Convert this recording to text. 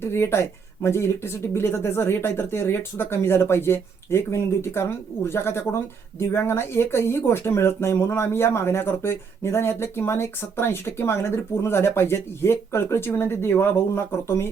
Rate आहे, म्हणजे electricity bill येतं त्याचा रेट आहे, तर ते रेटसुद्धा कमी झालं पाहिजे, एक विनंती होती. कारण ऊर्जा खात्याकडून दिव्यांगांना एकही गोष्ट मिळत नाही, म्हणून आम्ही या मागण्या करतोय. निदान यातल्या किमान एक 70-80% मागण्या तरी पूर्ण झाल्या पाहिजेत, हे कळकळीची विनंती देवाभाऊंना करतो मी.